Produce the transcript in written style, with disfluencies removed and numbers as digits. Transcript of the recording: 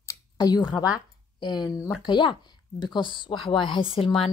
ayuu rabaa. Marka yaa, because waxa waaye haysilmaan.